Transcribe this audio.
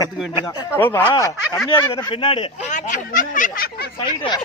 வேண்டியதான். போதுமா? கம்மியாக இருக்குது பின்னாடி, முன்னாடி சைடு.